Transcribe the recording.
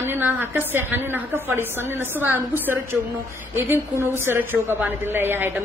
Ha ka seexanina, ha ka fadhiisanina. Sida aan ugu saro joogno idinkuna u saro jooga baan idin leeyahay.